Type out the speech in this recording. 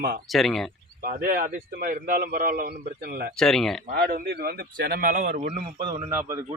சரிங்க. இப்ப அதே அதிர்ஷ்டமா இருந்தாலும் பரவாயில்ல, ஒன்றும் பிரச்சனை இல்லை. சரிங்க. மாடு வந்து இது வந்து சென மேல ஒரு 1.30 1.40.